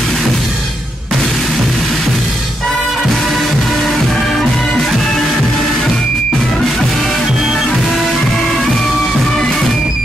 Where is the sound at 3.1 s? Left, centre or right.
Centre.